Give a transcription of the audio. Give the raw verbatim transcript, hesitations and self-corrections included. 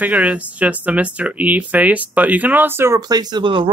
Figure is just the Mister E face, but you can also replace it with a